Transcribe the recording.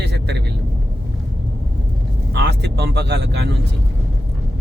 చేసేస్తారు వీళ్ళు. ఆస్తి పంపకాల కానుంచి.